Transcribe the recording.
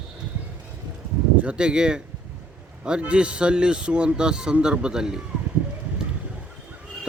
ಜೊತೆಗೆ ಅರ್ಜಿ ಸಲ್ಲಿಸುವಂಥ ಸಂದರ್ಭದಲ್ಲಿ.